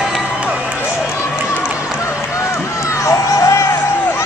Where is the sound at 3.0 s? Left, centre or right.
Left.